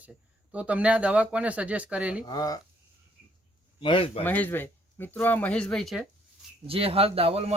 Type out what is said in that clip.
તો તમને આ દવા કોને સજેસ્ટ કરેલી? હા, મહેશભાઈ. મહેશભાઈ. મિત્રો, આ મહેશભાઈ છે જે હાલ દાવલમાં.